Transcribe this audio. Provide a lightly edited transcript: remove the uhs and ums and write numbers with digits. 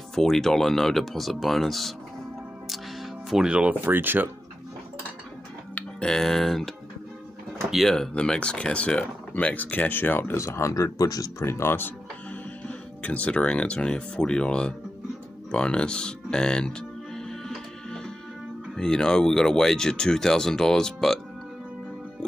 $40 no deposit bonus, $40 free chip, and yeah, the max cash out is 100, which is pretty nice considering it's only a $40 bonus. And you know, we got a wager $2,000, but